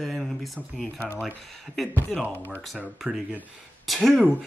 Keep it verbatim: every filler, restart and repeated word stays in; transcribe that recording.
And it'll be something you kind of like. It, it all works out pretty good. Two.